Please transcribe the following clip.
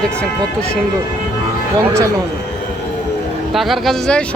দেখছেন কত সুন্দর, 55,000 টাকার কাছে যায়।